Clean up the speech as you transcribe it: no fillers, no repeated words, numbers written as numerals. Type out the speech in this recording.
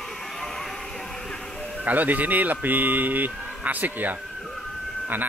Kalau di sini lebih asik ya. Anak.